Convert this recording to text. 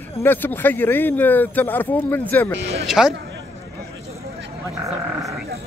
الناس مخيرين تنعرفوهم من زمان. شحال؟